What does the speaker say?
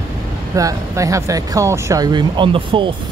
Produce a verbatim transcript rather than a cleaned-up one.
That they have their car showroom on the fourth.